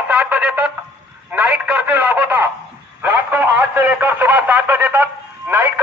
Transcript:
7 बजे तक night curfew लागू था। रात को 8 से लेकर सुबह 7 बजे तक नाइट।